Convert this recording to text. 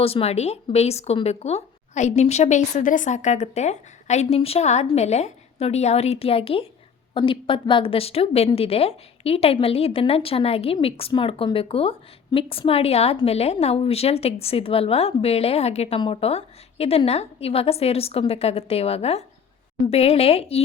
Close ಮಾಡಿ ಬೇಯಿಸ್ಕೊಬೇಕು. 5 ನಿಮಿಷ ಬೇಯಿಸಿದ್ರೆ ಸಾಕಾಗುತ್ತೆ. 5 ನಿಮಿಷ ಆದಮೇಲೆ ನೋಡಿ ಯಾವ ರೀತಿಯಾಗಿ ಒಂದು 20 ಭಾಗದಷ್ಟು ಬೆಂದಿದೆ. ಈ ಟೈಮಲ್ಲಿ ಇದನ್ನು ಚೆನ್ನಾಗಿ ಮಿಕ್ಸ್ ಮಾಡ್ಕೊಬೇಕು. ಮಿಕ್ಸ್ ಮಾಡಿ ಆದಮೇಲೆ ನಾವು ವಿಷಲ್ ತೆಗೆಸಿದ್ವಲ್ವ ಬೇಳೆ ಹಾಗೆ ಟೊಮೊಟೊ, ಇದನ್ನು ಇವಾಗ ಸೇರಿಸ್ಕೊಬೇಕಾಗತ್ತೆ. ಇವಾಗ ಬೇಳೆ ಈ